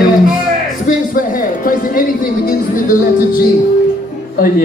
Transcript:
Spins for hair. Basically anything begins with the letter G. Oh, yeah.